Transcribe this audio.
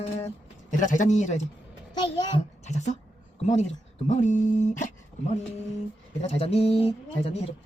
얘들아, 잘 잤니 해줘야지. 어, 잘 잤어? Good morning 해줘. Good morning. Good morning. 얘들아, 잘 잤니? 잘 잤니 해줘.